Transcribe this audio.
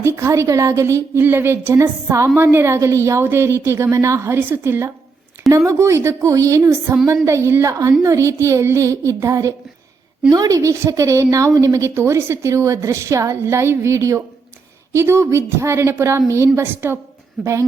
ಅಧಿಕಾರಿಗಳಾಗಲಿ ಇಲ್ಲವೇ ಜನಸಾಮಾನ್ಯರಾಗಲಿ ಯಾವುದೇ ರೀತಿ ಗಮನ ಹರಿಸುತ್ತಿಲ್ಲ. ನಮಗೂ ಇದಕ್ಕೂ ಏನು ಸಂಬಂಧ ಇಲ್ಲ ಅನ್ನೋ ರೀತಿಯಲ್ಲಿ ಇದ್ದಾರೆ. ನೋಡಿ ವೀಕ್ಷಕರೇ, ನಾವು ನಿಮಗೆ ತೋರಿಸುತ್ತಿರುವ ದೃಶ್ಯ ಲೈವ್ ವಿಡಿಯೋ. ಇದು ವಿದ್ಯಾರಣ್ಯಪುರ main bus stop.